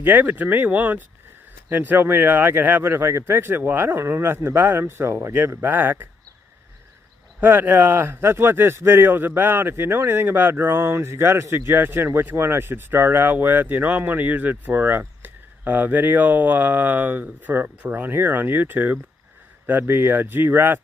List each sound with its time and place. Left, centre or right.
0.0 s speech: right
7.3 s speech: right